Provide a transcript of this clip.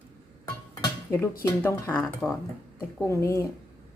เดี๋ยวลูกชิ้นต้องผ่าก่อน แต่กุ้งนี่